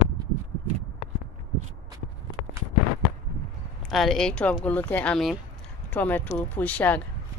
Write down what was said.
আর এই টবগুলোতে আমি টমেটো, পুঁইশাক।